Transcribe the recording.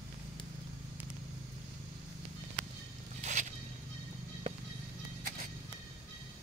(no speech)